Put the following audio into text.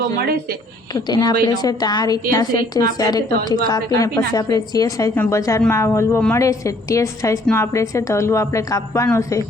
મળે છે. તો તેને આપણે છે તો આ રીતના છે તે ચારેકોરથી કાપીને પછી આપણે જે સાઈઝમાં બજારમાં હલવો મળે છે તે જ સાઈઝનો આપણે છે તો હલવો આપણે કાપવાનો છે.